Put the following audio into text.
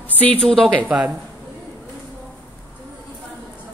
C、D 都给分。